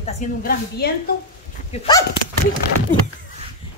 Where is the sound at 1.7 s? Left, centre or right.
Centre.